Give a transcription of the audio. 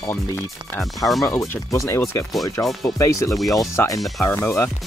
On the paramotor, which I wasn't able to get footage of, but basically we all sat in the paramotor.